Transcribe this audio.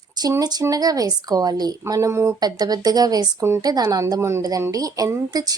చిన్న చిన్నగా వేసుకోవాలి. మనము పెద్ద పెద్దగా వేసుకుంటే దాని అందం ఉండదండి. ఎంత.